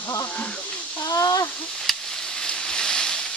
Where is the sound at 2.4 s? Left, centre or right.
Centre.